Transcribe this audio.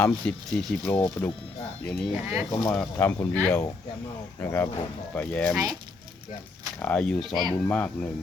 30-40 โลปลาดุก เดี๋ยวนี้แกก็มาทำคนเดียว นะครับผมป้าแย้ม ขายอยู่ซอยบุญมาก1